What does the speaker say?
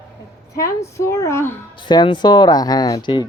সেন্সোরা। সেন্সোরা, হ্যাঁ ঠিক।